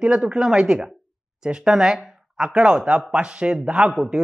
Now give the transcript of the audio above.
कितीला तुटलं माहिती का? चेष्टा नाही, आकडा होता 510 कोटी.